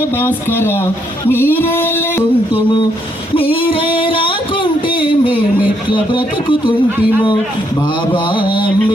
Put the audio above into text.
భాస్కర మీరే లేకుంటుము, మీరే రాకుంటే మేమెట్ల బ్రతుకుతుంటిమో బాబా.